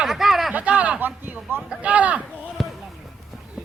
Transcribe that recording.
กาก้านะ กาก้านะ กาก้านะ